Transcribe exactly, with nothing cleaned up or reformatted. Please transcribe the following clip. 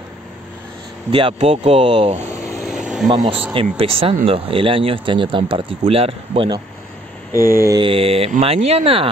De a poco vamos empezando el año, este año tan particular. Bueno, eh, mañana.